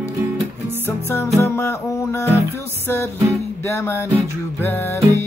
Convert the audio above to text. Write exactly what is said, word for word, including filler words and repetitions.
And sometimes on my own I feel sadly, damn, I need you badly.